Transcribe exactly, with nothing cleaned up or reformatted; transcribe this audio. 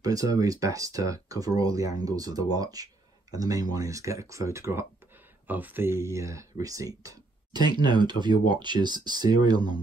But it's always best to cover all the angles of the watch, and the main one is get a photograph of the uh, receipt. Take note of your watch's serial number.